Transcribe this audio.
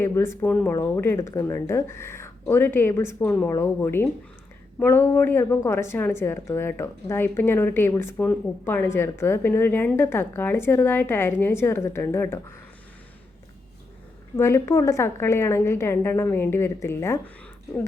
Table spoon മുളക് പൊടി എടുക്കുന്നുണ്ട്. 1 ടേബിൾ സ്പൂൺ മുളക് പൊടിയും, മുളക് പൊടി അല്പം കുറച്ചാണ് ചേർത്തത് കേട്ടോ. ഇതാ ഇപ്പം ഞാൻ 1 ടേബിൾ സ്പൂൺ ഉപ്പാണ് ചേർത്തത്. പിന്നെ ഒരു 2 തക്കാളി ചെറുതായിട്ട് അരിഞ്ഞ് ചേർത്തിട്ടുണ്ട് കേട്ടോ. വലുപ്പമുള്ള തക്കാളിയാണെങ്കിൽ രണ്ടെണ്ണം വേണ്ടി വരത്തില്ല.